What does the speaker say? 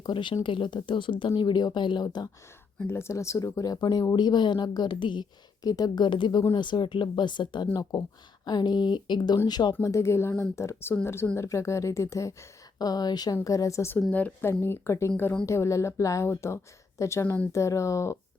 Decoration केलं होतं, तोसुद्धा मी व्हिडिओ पाहिला होता. म्हटलं चला सुरू करूया, पण एवढी भयानक गर्दी की त्या गर्दी बघून असं वाटलं बस आता नको. आणि एक दोन शॉपमध्ये गेल्यानंतर सुंदर सुंदर प्रकारे तिथे शंकराचं सुंदर त्यांनी कटिंग करून ठेवलेलं प्लाय होतं. त्याच्यानंतर.